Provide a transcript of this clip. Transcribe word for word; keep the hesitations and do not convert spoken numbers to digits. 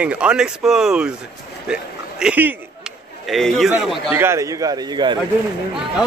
Unexposed. Hey, you, you got it, you got it, you got it.